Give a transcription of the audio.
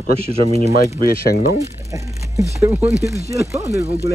Kości, że Mini Mike by je sięgnął? Czemu on jest zielony w ogóle?